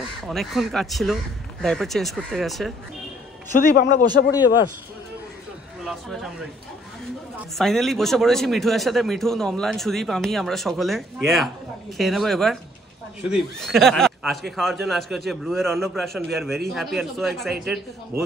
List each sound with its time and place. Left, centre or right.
0.2 s speech: centre
3.5 s a man's voice: left
4.3 s a man's voice: centre
7.5 s speech: centre